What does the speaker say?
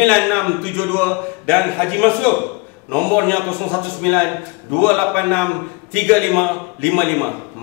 9672 dan Haji Mansur nomornya 019 286 3555.